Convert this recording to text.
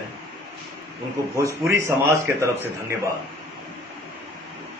उनको भोजपुरी समाज के तरफ से धन्यवाद।